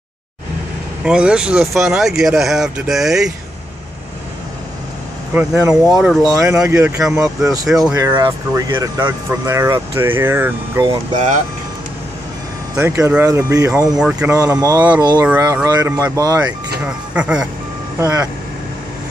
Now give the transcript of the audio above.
Well, this is the fun I get to have today. Putting in a water line. I get to come up this hill here after we get it dug from there up to here and going back. I think I'd rather be home working on a model or out riding my bike.